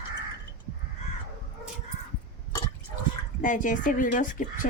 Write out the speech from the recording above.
దయచేసి video skip.